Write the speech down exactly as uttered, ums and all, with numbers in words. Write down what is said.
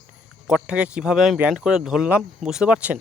কটটাকে কীভাবে আমি ব্যান্ড করে ধরলাম বুঝতে পারছেন?